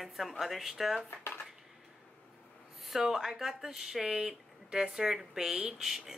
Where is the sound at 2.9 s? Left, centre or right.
Centre.